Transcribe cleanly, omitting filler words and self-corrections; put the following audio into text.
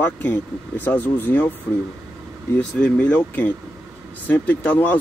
Quente. Esse azulzinho é o frio. E esse vermelho é o quente. Sempre tem que estar no azul.